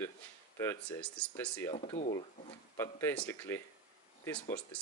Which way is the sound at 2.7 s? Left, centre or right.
Centre.